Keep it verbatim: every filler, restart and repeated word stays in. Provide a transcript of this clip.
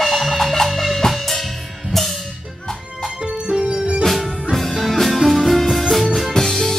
(no speech)